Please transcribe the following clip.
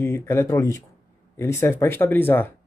Eletrolítico. Ele serve para estabilizar.